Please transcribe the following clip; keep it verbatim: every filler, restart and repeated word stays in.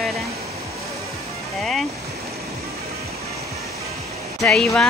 ¿Eh? Ahí va.